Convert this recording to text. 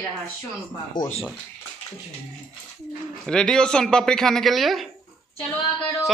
रहा सोन पापड़ी। ओ sir, ready हो सोन पापड़ी खाने के लिए? चलो आ करो।